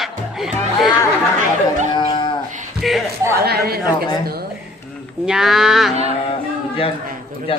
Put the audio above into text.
Nya. Hujan, hujan.